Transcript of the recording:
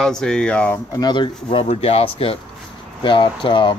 Has a another rubber gasket that